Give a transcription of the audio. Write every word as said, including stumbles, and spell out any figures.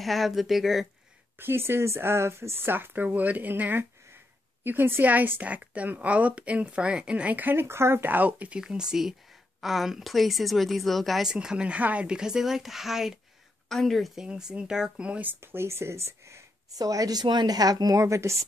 Have the bigger pieces of softer wood in there. You can see I stacked them all up in front, and I kind of carved out, if you can see, um, places where these little guys can come and hide, because they like to hide under things in dark, moist places. So I just wanted to have more of a display.